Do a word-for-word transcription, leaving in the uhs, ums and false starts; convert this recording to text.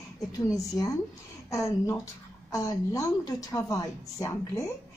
Et tunisienne. Euh, notre euh, langue de travail, c'est anglais.